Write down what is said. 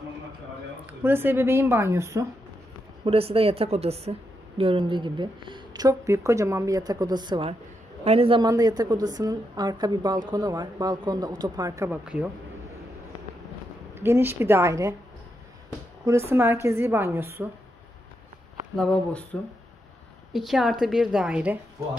Burası ebeveyn banyosu. Burası da yatak odası. Göründüğü gibi. Çok büyük kocaman bir yatak odası var. Aynı zamanda yatak odasının arka bir balkonu var. Balkonda otoparka bakıyor. Geniş bir daire. Burası merkezi banyosu. Lavabosu. 2+1 daire.